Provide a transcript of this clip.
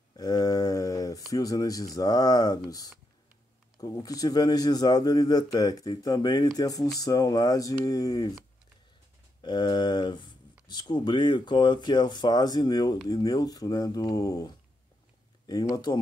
fios energizados, o que tiver energizado ele detecta. E também ele tem a função lá de descobrir qual é que é a fase e neutro, né, em uma tomada.